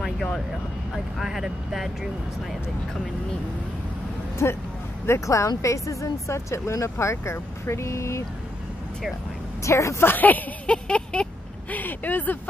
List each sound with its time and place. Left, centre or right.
0.9 s speech: centre
4.4 s speech: left
9.6 s speech: left
10.0 s speech: left
10.9 s a sound: centre
11.7 s speech: left